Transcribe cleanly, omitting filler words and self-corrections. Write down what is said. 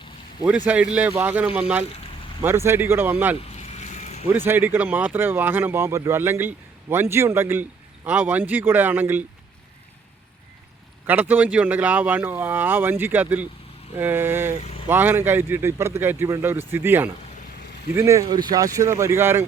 ഒരു സൈഡിലെ വാഹനം വന്നാൽ മറു സൈഡിൽ കൂടെ വന്നാൽ ഒരു സൈഡിൽ കൂടെ മാത്രമേ വാഹനം പോകാൻ പറ്റൂ. അല്ലെങ്കിൽ വഞ്ചി ഉണ്ടെങ്കിൽ ആ വഞ്ചി കൂടെ ആണെങ്കിൽ കടത്ത് വഞ്ചി ഉണ്ടെങ്കിൽ ആ വഞ്ചിക്കകത്തിൽ വാഹനം കയറ്റിയിട്ട് ഇപ്പുറത്ത് കയറ്റി വിടേണ്ട ഒരു സ്ഥിതിയാണ്. ഇതിന് ഒരു ശാശ്വത പരിഹാരം.